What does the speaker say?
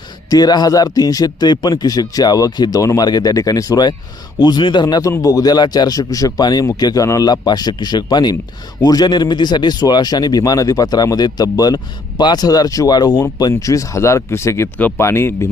13,353 क्युसेकची आवक ही दौंड मार्गे त्या ठिकाणी सुरू आहे. उजनी धरणातून बोगद्याला 400 क्युसेक पाणी, मुख्य कॅनॉलला 500 क्युसेक पाणी, ऊर्जा निर्मितीसाठी 1600 आणि भीमा नदीपात्रामध्ये तब्बल 5000ची वाढ होऊन 25,000 क्युसेक इतकं पाणी भीमा.